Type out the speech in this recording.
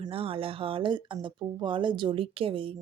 அழகால் அந்த பூவால் ஜொலிக்க வைங்க.